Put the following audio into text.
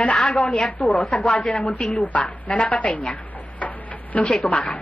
Na naagaw ni Arturo sa gwardiya ng Muntinlupa na napatay niya nung siya'y tumakas.